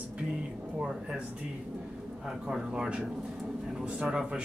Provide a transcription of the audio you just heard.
B or SD card or larger. And we'll start off by